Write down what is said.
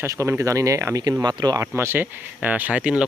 বিশ্বাস করবেন কি জানি না, আমি কিন্তু মাত্র 8 মাসে 3.5 লক্ষ।